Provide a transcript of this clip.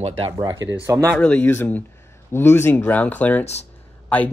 What that bracket is. So I'm not really losing ground clearance. I